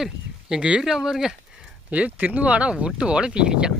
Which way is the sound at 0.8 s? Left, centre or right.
Centre.